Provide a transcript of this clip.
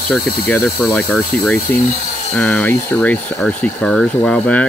Circuit together for like RC racing. I used to race RC cars a while back.